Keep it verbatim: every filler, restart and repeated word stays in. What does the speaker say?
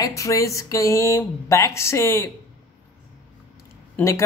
Light rays कहीं back से निकल।